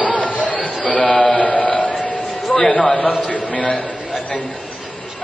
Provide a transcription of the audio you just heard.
But yeah, no, I'd love to. I mean, I think.